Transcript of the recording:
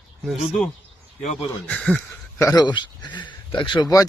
Ну, все. Труду і обороні. Хорош. Так що батько.